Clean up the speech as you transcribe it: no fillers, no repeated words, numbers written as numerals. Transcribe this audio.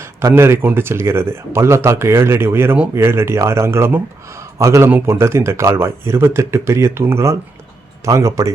தண்ணீரை கொண்டு செல்கிறது. பள்ளத்தாக்கு 7 அடி உயரமும் 7 அடி 6 அங்குலமும் அகலமும் கொண்டது இந்த கால்வாய். 28 பெரிய தூண்களால் தாங்கப்படுகிறது.